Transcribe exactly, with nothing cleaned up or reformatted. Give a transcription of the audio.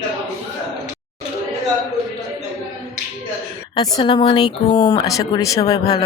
আসসালামু আলাইকুম, আশা করি সবাই ভালো।